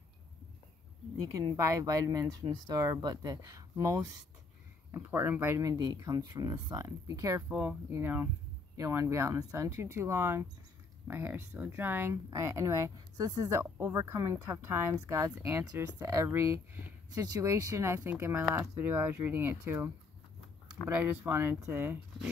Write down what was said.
You can buy vitamins from the store, but the most important vitamin D comes from the sun. Be careful, you know, you don't want to be out in the sun too long. My hair is still drying. All right, anyway, so this is the Overcoming Tough Times, God's Answers to Every Situation. I think in my last video I was reading it too, but I just wanted to read.